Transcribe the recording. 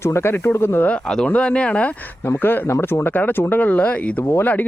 ചൂണ്ടക്കാർ ഇട്ട് കൊടുക്കുന്നത്. അതുകൊണ്ട് തന്നെയാണ് നമുക്ക് നമ്മുടെ ചൂണ്ടക്കാരുടെ ചൂണ്ടകളിൽ ഇതുപോലെ അടി.